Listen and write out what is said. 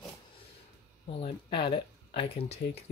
While I'm at it, I can take